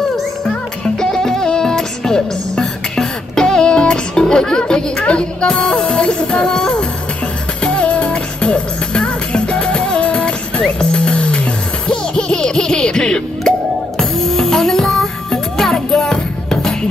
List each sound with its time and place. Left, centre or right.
0.9 s music: centre
13.9 s music: centre